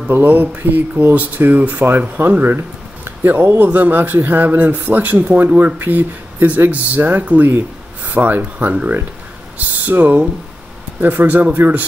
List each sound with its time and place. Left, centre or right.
0.1 s a man's voice: right